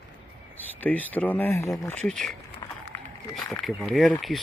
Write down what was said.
Z tej strony zobaczyć. Jest takie barierki.